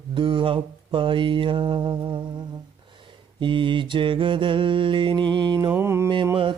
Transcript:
ಅಪ್ಪಯ್ಯ, ಈ ಜಗದಲ್ಲಿ ನೀನೊಮ್ಮೆ.